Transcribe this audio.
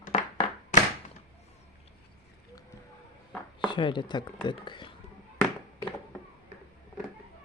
Şöyle taktık.